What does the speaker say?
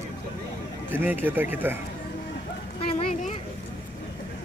Ini kereta kita. Mana-mana dia?